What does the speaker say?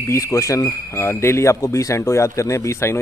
20 question daily आपको 20 एंटो याद करने हैं, 20 साइनो।